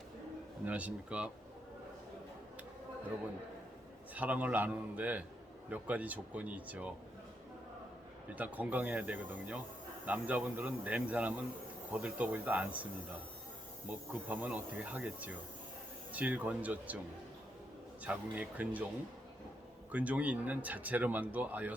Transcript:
안녕하십니까 여러분. 사랑을 나누는데 몇 가지 조건이 있죠. 일단 건강해야 되거든요. 남자분들은 냄새나면 거들떠보지도 않습니다. 뭐 급하면 어떻게 하겠죠. 질건조증, 자궁의 근종이 있는 자체로만도.